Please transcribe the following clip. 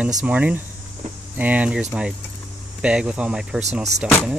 This morning, and here's my bag with all my personal stuff in it.